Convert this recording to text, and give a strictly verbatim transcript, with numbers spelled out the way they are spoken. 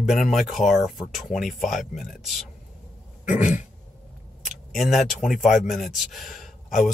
Been in my car for twenty-five minutes. In that twenty-five minutes, I was